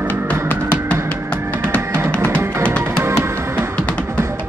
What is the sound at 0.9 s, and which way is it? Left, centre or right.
Music, centre.